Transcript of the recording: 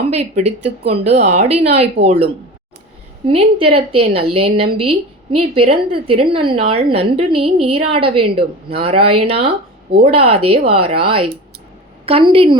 பாம்பை பிடித்துக்கொண்டு ஆடினாய் போலும். நின் திறத்தே நல்லேன் நம்பி, நீ பிறந்த திருநன்னாள் நன்று நீ நீராட வேண்டும். நாராயணா, ஓடாதே வாராய். கன்றின்.